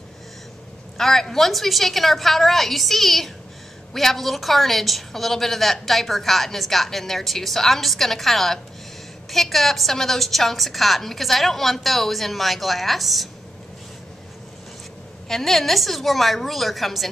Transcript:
All right, once we've shaken our powder out, you see we have a little carnage, a little bit of that diaper cotton has gotten in there too. So I'm just going to kind of pick up some of those chunks of cotton because I don't want those in my glass. And then this is where my ruler comes in.